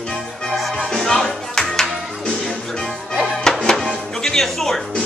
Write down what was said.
Solid? Go get me a sword.